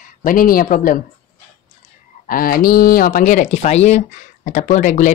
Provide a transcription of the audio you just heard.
Benda ni yang problem. Ni orang panggil rectifier ataupun regulator.